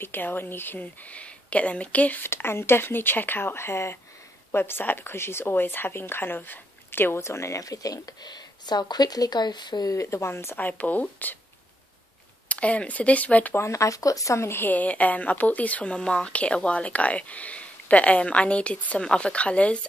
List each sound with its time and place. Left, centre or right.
0.0 s speech: left
2.2 s a woman's voice: left
9.9 s a woman's voice: left
10.7 s speech: left
12.4 s speech: centre
13.6 s speech: left
14.7 s speech: left